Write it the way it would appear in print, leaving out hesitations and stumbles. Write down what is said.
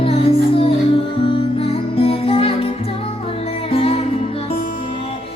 알았어요. 난 내가 개똥벌레라는 것을.